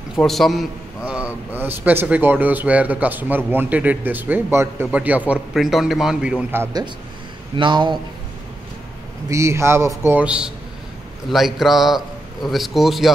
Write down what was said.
For some specific orders where the customer wanted it this way, but yeah, for print on demand we don't have this. Now we have, of course, Lycra viscose. Yeah,